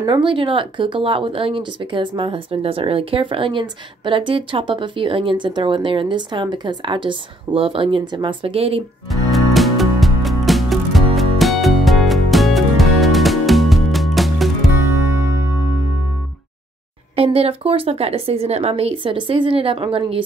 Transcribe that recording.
I normally do not cook a lot with onion just because my husband doesn't really care for onions, but I did chop up a few onions and throw in there in this time because I just love onions in my spaghetti. And then, of course, I've got to season up my meat. So to season it up, I'm going to use